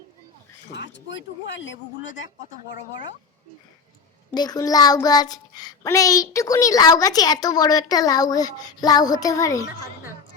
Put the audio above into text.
গাছ কইটুকু, আর লেবুগুলো দেখ কত বড় বড়। দেখুন লাউ গাছ, মানে এইটুকুনি লাউ গাছে এত বড় একটা লাউ হতে পারে।